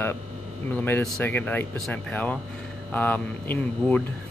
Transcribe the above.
Millimeters a second at 8% power. In wood,